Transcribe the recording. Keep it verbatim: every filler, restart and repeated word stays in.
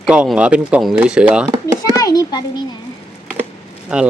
กล่องเหรอ เป็นกล่องเฉยๆเหรอ ไม่ใช่ นี่ปลาดูนี่นะ อะ